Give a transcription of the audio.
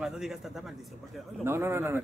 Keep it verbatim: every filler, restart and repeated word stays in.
No digas tanta maldición porque... Ay, No, no, no, no, no.